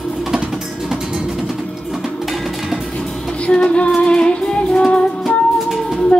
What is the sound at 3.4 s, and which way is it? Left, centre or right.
Music, left.